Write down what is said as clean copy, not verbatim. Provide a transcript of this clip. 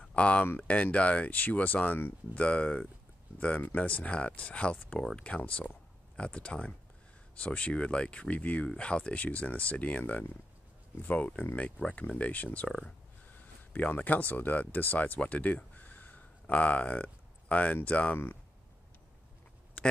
And she was on the Medicine Hat Health Board Council at the time. So she would like review health issues in the city and then vote and make recommendations or be on the council that decides what to do. And